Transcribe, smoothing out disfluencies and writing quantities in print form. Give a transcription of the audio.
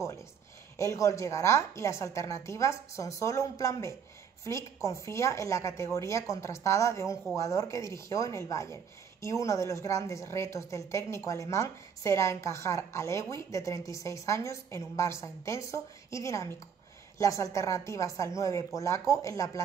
Goles. El gol llegará y las alternativas son solo un plan B. Flick confía en la categoría contrastada de un jugador que dirigió en el Bayern y uno de los grandes retos del técnico alemán será encajar a Lewy, de 36 años, en un Barça intenso y dinámico. Las alternativas al 9 polaco en la plaza.